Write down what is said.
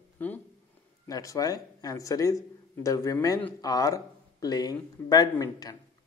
That's why answer is the women are playing badminton.